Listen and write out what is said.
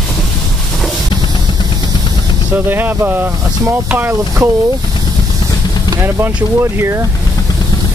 So they have a small pile of coal and a bunch of wood here.